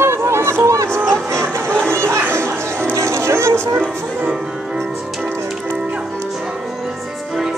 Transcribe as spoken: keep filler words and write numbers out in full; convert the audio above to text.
That was so unexpected. Dude, does your face hurt from that? Okay.